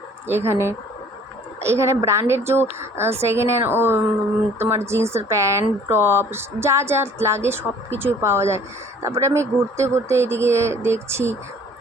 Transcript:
এখানে এখানে ব্র্যান্ডের যে সেকেন্ড হ্যান্ড ও তোমার জিন্সের প্যান্ট, টপ, যা যা লাগে সব কিছুই পাওয়া যায়। তারপরে আমি ঘুরতে ঘুরতে এদিকে দেখছি।